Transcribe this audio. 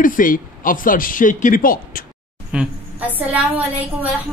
से अफसर शेख की रिपोर्ट। अस्सलाम वालेकुम।